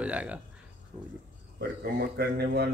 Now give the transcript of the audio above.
हो जाएगा प्रभु जी। परिक्रमा करने वाले।